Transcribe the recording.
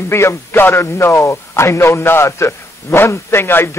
Be of God or no, I know not. One thing I do.